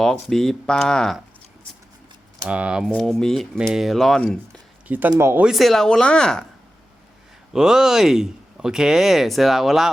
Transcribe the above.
อกบีป้า โมมิเมลอนคิตันบอก โอ้ยเซราโอล่า เอ้ย โอเค เซราโอล่า